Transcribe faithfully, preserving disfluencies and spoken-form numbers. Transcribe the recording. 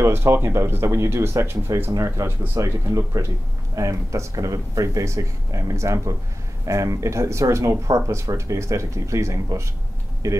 I was talking about is that when you do a section face on an archaeological site, it can look pretty. Um, that's kind of a very basic um, example. Um, it, ha- it serves no purpose for it to be aesthetically pleasing, but it